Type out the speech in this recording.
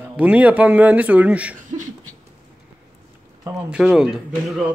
Bunu yapan mühendis ölmüş. Tamam. Kör oldu. Gönül rahat.